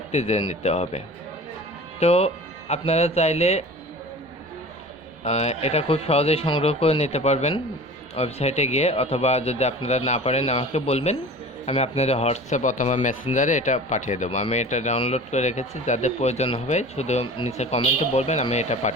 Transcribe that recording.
জেনে নিতে হবে। তো আপনারা চাইলে এটা খুব সহজেই সংগ্রহ করে নিতে পারবেন ওয়েবসাইটে গিয়ে, অথবা যদি আপনারা না পারেন আমাকে বলবেন, আমি আপনাদের হোয়াটসঅ্যাপ অথবা মেসেঞ্জারে এটা পাঠিয়ে দেবো। আমি এটা ডাউনলোড করে রেখেছি, যাদের প্রয়োজন হবে শুধু নিচে কমেন্টে বলবেন, আমি এটা পাঠিয়ে।